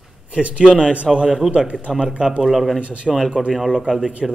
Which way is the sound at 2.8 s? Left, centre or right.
Right.